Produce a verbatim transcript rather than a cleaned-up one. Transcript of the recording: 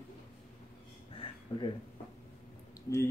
Okay. You.